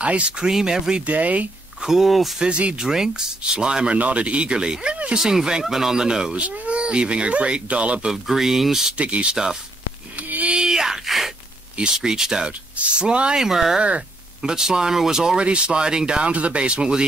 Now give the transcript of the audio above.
Ice cream every day? Cool, fizzy drinks? Slimer nodded eagerly, kissing Venkman on the nose, leaving a great dollop of green, sticky stuff. Yuck! He screeched out. Slimer! But Slimer was already sliding down to the basement with the